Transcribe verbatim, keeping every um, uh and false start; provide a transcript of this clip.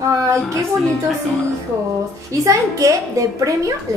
Ay, qué Ah, sí, bonitos hijos. ¿Y saben qué? De premio.